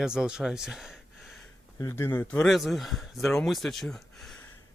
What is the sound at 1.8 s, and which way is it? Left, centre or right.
Speech, centre.